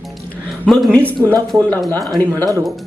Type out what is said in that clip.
मग मीच पुन्हा फोन लावला आणि म्हणालो.